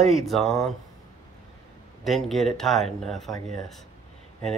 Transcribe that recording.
Blades on, didn't get it tight enough, I guess. And